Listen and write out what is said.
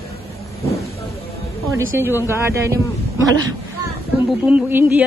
Oh, di sini juga nggak ada, ini malah bumbu-bumbu India.